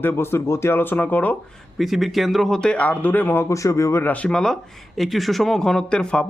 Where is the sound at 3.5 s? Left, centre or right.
Left.